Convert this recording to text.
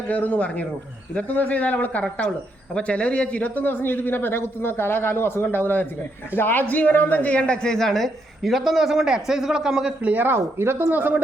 കയറുമെന്ന് പറഞ്ഞിരുന്നു. 21 ദിവസം ചെയ്താൽ നമ്മൾ കറക്റ്റ് ആവുള്ളൂ. അപ്പോൾ ചിലർ വിചാരിച്ചു 21 ദിവസം ചെയ്ത് പിന്നെ പെര കുത്തുന്ന കാലാകാലവും അസുഖം ഉണ്ടാവില്ല വെച്ചിട്ട്. ഇത് ആജീവനാന്തം ചെയ്യേണ്ട എക്സസൈസ് ആണ്. 21 ദിവസം കൊണ്ട് എക്സസൈസുകളൊക്കെ നമുക്ക് ക്ലിയർ ആവും. 21 ദിവസം കൊണ്ട്.